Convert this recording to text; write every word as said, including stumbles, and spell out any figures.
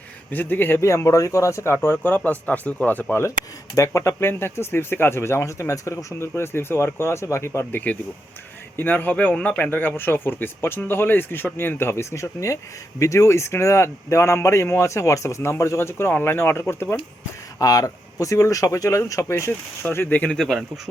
নিচের দিকে heavy embroidery করা আছে, কাট ওয়ার্ক করা, প্লাস টার্সেল করা আছে পার্লের। ব্যাকপার্টটা প্লেন থাকছে, স্লিভসে কাজ হবে, জামার সাথে ম্যাচ করে খুব সুন্দর করে স্লিভসে ওয়ার্ক করা আছে। বাকি পার্ট দেখিয়ে দিব। ইনার হবে, ওড়না, প্যান্টের কাপড় সহ ফোর পিস। পছন্দ হলে স্ক্রিনশট নিয়ে নিতে হবে। স্ক্রিনশট নিয়ে ভিডিও স্ক্রিনে দেওয়া নাম্বারে ইমো আছে, হোয়াটসঅ্যাপ আছে, নাম্বারে যোগাযোগ করে অনলাইনে অর্ডার করতে পারেন। আর পসিবল হলে শপে চলে আসুন, শপে এসে সরাসরি দেখে নিতে পারেন। খুব।